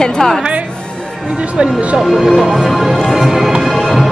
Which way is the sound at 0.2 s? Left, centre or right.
Left.